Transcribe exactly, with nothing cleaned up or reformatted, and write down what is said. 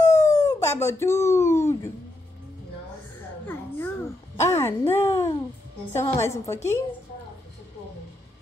Babou tudo. Ah, não. Ah, não. Toma mais um pouquinho?